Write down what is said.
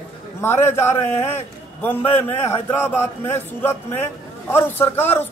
मारे जा रहे हैं बम्बई में, हैदराबाद में, सूरत में, और सरकार उस।